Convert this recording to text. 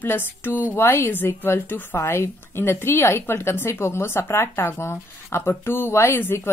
Plus 2y is equal to 5. இந்த 3 equal to அந்த side போகும்போது சப்ராக்ட் ஆகும். அப்போ 2y is equal.